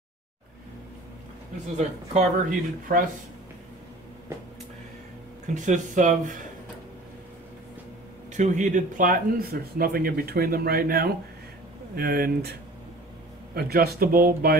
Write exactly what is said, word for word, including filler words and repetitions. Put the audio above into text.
This is a Karver heated press. Consists of two heated platens. There's nothing in between them right now, and adjustable by